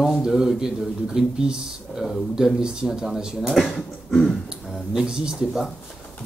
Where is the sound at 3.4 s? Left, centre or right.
Centre.